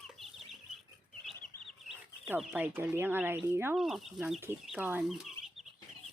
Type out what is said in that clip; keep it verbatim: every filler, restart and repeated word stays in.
ต่อไปจะเลี้ยงอะไรดีเนาะกำลังคิดก่อน